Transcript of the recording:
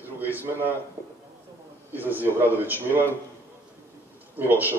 Druga izmena, izlazi Obradović Milan, Milošev.